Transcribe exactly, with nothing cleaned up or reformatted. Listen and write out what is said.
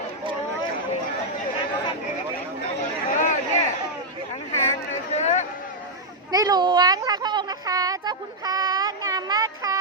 ในหลวงรักพระองค์นะคะ เจ้าคุณพระงามมากค่ะ